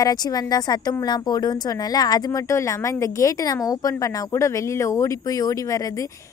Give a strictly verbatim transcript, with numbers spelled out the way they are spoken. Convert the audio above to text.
யாராச்சும் வந்தால் சத்தம்லாம் போடுன்னு சொன்னால, அது மட்டும் இல்லாமல் இந்த கேட்டை நம்ம ஓப்பன் பண்ணால் கூட வெளியில் ஓடி போய் ஓடி வர்றது.